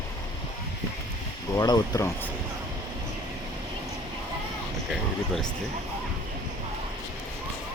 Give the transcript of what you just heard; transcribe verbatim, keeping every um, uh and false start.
గోడ ఉత్తరం. ఓకే, ఇది పరిస్థితి.